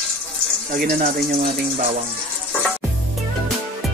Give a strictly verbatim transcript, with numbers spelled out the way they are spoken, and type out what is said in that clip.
Lagyan na natin yung ating bawang.